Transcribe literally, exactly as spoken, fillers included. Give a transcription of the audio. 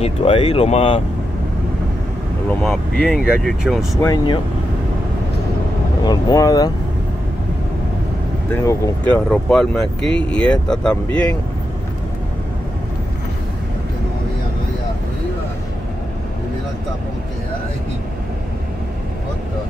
Ahí lo más, lo más bien, ya yo eché un sueño. Tengo almohada. Tengo con qué arroparme aquí y esta también. Porque no había nadie arriba. Y mira el tapón que hay. What the